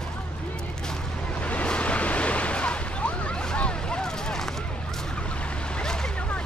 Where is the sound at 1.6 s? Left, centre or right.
Left.